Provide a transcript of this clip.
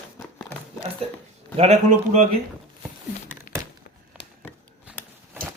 আস্তে আস্তে গাড়া খোলো পুরো আগে।